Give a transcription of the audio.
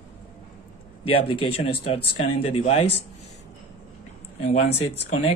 The application starts scanning the device, and once it's connected,